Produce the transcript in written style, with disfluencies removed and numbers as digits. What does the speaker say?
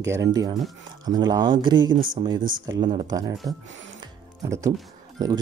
ഗ്യാരണ്ടിയാണ്. നിങ്ങൾ ആഗ്രഹിക്കുന്ന സമയത്ത് സ്ഖലനം നടത്താനായിട്ട് നടത്തും. ഒരു